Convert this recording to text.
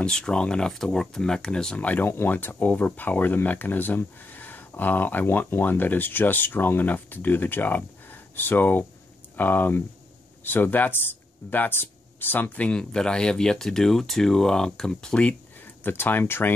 Strong enough to work the mechanism. I don't want to overpower the mechanism. I want one that is just strong enough to do the job. So that's something that I have yet to do to complete the Timetrain.